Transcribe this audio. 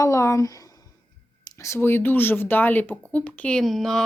Свої дуже вдалі покупки на